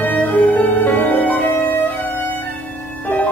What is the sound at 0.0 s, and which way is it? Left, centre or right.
Violin, left.